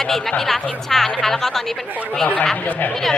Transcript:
อดีตนักกีฬาทีมชาตินะคะ แล้วก็ตอนนี้เป็นโค้ชวิ่งนะคะพี่เดี๋ยว